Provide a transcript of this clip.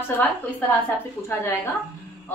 सवाल तो इस तरह से आपसे पूछा जाएगा।